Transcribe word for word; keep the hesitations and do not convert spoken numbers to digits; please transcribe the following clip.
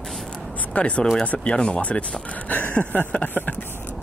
すっかりそれをやす、やるの忘れてた。